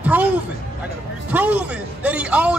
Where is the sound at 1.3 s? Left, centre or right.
Centre.